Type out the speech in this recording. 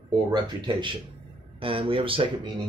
or reputation. And we have a second meaning.